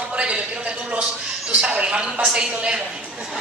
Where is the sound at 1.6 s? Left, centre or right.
Centre.